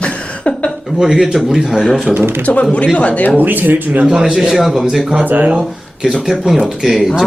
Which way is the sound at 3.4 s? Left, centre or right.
Right.